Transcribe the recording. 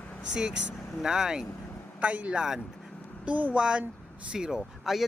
69. Thailand, 210. Ayan.